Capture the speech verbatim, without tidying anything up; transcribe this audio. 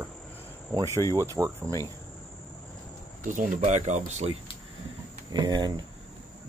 I want to show you what's worked for me. This is on the back, obviously, and